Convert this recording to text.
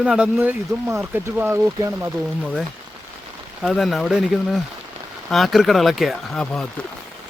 നടന്ന് ഇതും മാർക്കറ്റ് ഭാഗമൊക്കെയാണെന്നാണ് തോന്നുന്നത്. അത് തന്നെ അവിടെ എനിക്കൊന്ന് ആക്രിക്കടകളൊക്കെയാണ് ആ ഭാഗത്ത്.